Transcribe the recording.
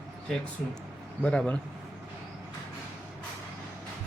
એક્સનું. બરાબર.